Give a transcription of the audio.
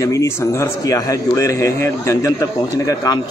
जमीनी संघर्ष किया है, जुड़े रहे हैं, जन जन तक पहुंचने का काम।